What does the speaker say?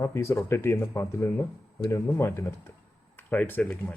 ആ piece rotate ചെയ്യുന്ന പാത്തിൽ നിന്ന് അതിനൊന്നും മാറ്റി നിർത്തുക, റൈറ്റ് സൈഡിലേക്ക് മാറ്റി.